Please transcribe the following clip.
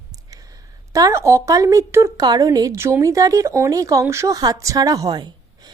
তার অকাল মৃত্যুর কারণে জমিদারির অনেক অংশ হাতছাড়া হয়।